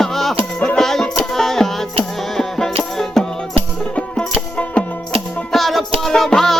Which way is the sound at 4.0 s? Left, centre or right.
Centre.